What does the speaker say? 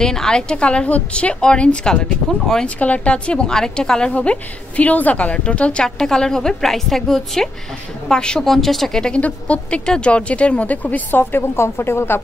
দেন আরেকটা কালার হচ্ছে orange colour, দেখুন অরেঞ্জ কালারটা আছে, এবং আরেকটা কালার হবে ফিরোজা কালার। টোটাল চারটা কালার হবে। প্রাইস থাকবে হচ্ছে 550 টাকা। এটা কিন্তু প্রত্যেকটা জর্জেটের মধ্যে খুবই সফট এবং কমফোর্টেবল কাপড়।